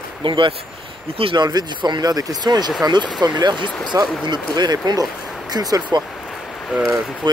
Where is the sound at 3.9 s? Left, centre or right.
Right.